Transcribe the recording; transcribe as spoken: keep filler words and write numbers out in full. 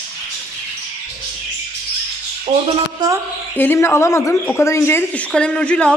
Oradan hatta elimle alamadım. O kadar inceydi ki şu kalemin ucuyla aldım.